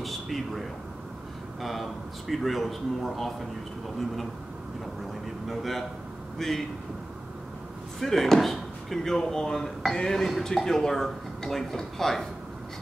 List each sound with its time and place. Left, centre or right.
0.0 s a sound: centre
1.6 s speech: centre
5.5 s a man's voice: centre
8.0 s speech: centre